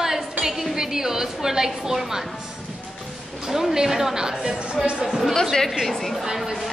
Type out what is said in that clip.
Was making videos for like 4 months. Don't blame it on us. Because they're crazy.